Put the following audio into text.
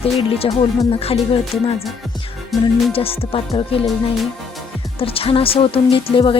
ते इडलीच्या होलमधनं खाली गळते माझं, म्हणून मी जास्त पातळ केलेलं नाही आहे. तर छान असं ओतून घेतले बघा.